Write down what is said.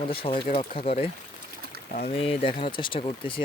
আমাদের সবাইকে রক্ষা করে। আমি দেখানোর চেষ্টা করতেছি।